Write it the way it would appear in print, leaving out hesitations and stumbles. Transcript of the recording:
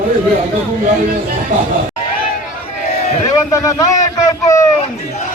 రేవంత్ అన్న నాయకత్వం.